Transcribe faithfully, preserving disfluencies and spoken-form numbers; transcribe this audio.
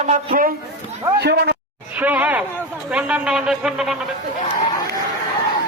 মাধ্যমে সহ অন্যান্য অনেক গণ্যমান্য ব্যক্তি।